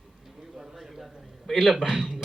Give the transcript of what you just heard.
ಇಲ್ಲ.